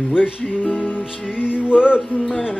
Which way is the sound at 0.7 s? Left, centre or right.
Left.